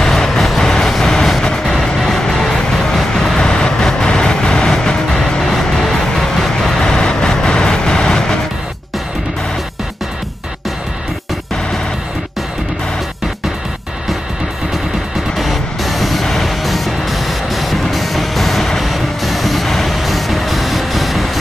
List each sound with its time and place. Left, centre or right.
0.0 s vehicle: centre
15.3 s vehicle: centre